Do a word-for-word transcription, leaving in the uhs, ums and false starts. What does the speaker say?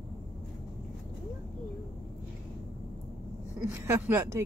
I'm not taking.